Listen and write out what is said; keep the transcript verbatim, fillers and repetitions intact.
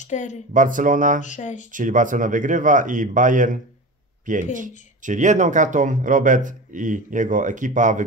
cztery. Barcelona sześć. Czyli Barcelona wygrywa i Bayern pięć. pięć. Czyli jedną kartą Robert i jego ekipa wygrywa.